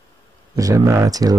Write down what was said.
جمعت.